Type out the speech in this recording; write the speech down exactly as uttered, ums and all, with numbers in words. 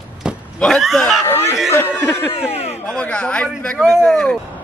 What the? Oh my god, I back of his head.